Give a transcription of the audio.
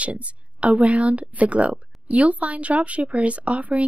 Around the globe, you'll find dropshippers offering